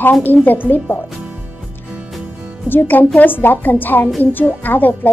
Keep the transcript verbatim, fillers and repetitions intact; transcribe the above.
In the clipboard. You can paste that content into other places.